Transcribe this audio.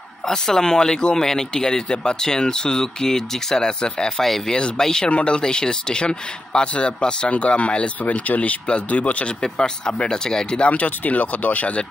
আসসালামু আলাইকুম। এখানে একটি গাড়ি দেখতে পাচ্ছেন, Suzuki Gixxer SF FI ABS, 22-এর model, 23-এর registration, 5000 plus run করা, মাইলেজ পাবেন 40 প্লাস, 2 বছরের পেপারস আপডেট আছে। গাড়িটির দাম হচ্ছে 3,10,000।